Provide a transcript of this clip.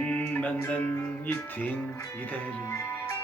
Benden gittin gideli.